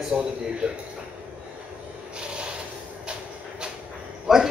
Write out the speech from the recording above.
Saw the theater. Why